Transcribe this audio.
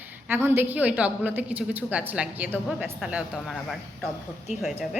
এখন দেখি ওই টবগুলোতে কিছু কিছু গাছ লাগিয়ে দেবো, ব্যাস তাহলেও তো আমার আবার টব ভর্তি হয়ে যাবে।